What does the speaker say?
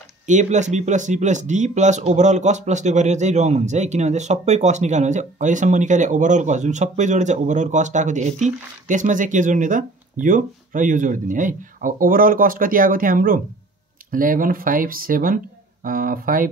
A plus B plus C plus D plus overall cost plus त्यो गरेर चाहिँ रङ हुन्छ है, किनभने सबै कस्ट निकाल्नु भने चाहिँ अहिलेसम्म निकाले ओभरअल कस्ट जुन सबै जोडेर चाहिँ ओभरअल कस्ट आएको थियो यति, त्यसमा चाहिँ के जोड्ने त यो र यो जोडिदिने है। अब ओभरअल कस्ट कति आएको थियो हाम्रो 11 5 7 5।